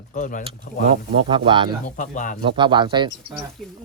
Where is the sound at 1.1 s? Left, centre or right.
Centre.